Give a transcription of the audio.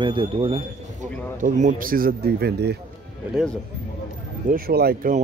Vendedor, né? Todo mundo precisa de vender, beleza? Deixa o likeão.